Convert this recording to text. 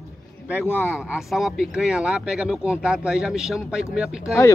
Pega assar uma picanha lá, pega meu contato aí, já me chama pra ir comer a picanha. Aí,